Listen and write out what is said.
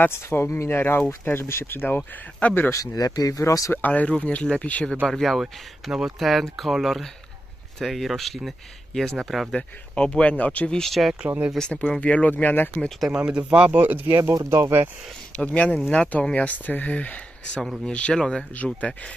Bogactwo minerałów też by się przydało, aby rośliny lepiej wyrosły, ale również lepiej się wybarwiały, no bo ten kolor tej rośliny jest naprawdę obłędny. Oczywiście klony występują w wielu odmianach. My tutaj mamy dwie bordowe odmiany, natomiast są również zielone, żółte.